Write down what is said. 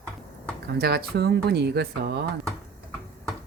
감자가 충분히 익어서.